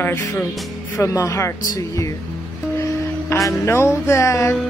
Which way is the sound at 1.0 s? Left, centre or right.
Left.